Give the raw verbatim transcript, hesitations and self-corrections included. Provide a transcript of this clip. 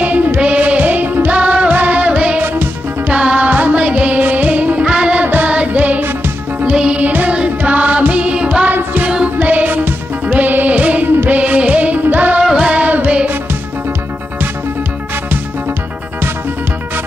Rain, go away. Come again another day. Little Tommy wants to play. Rain, rain, go away.